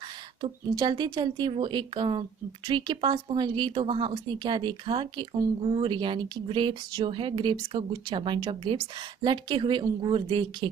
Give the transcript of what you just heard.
तो चलते चलते वो एक ट्री के पास पहुंच गई। तो वहाँ उसने क्या देखा कि अंगूर यानी कि ग्रेप्स जो है, ग्रेप्स का गुच्छा, bunch of grapes, लटके हुए अंगूर देखे।